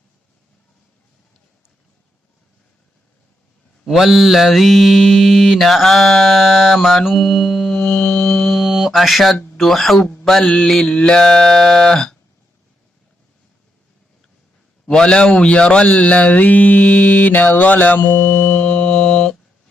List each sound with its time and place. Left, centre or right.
3.8 s mantra: centre
8.2 s music: centre
8.4 s mantra: centre
10.4 s mantra: left
14.8 s a man's voice: left
15.9 s mantra: left
18.5 s a sound: left